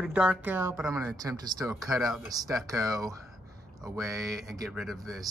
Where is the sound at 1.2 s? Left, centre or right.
Right.